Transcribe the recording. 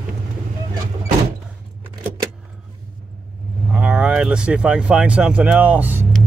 All right, let's see if I can find something else.